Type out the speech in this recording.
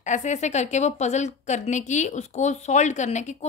ऐसे ऐसे करके वो पजल करने की, उसको सॉल्व करने की।